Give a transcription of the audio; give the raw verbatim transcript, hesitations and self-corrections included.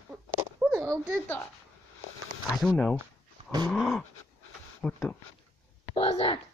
Who the hell did that? I don't know. What the? What was that?